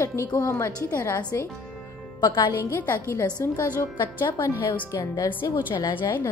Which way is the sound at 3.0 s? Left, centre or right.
Left.